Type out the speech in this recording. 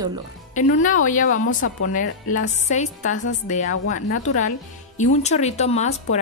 Olor. En una olla vamos a poner las 6 tazas de agua natural y un chorrito más por